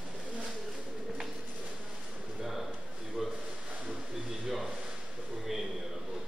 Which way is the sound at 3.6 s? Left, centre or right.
Right.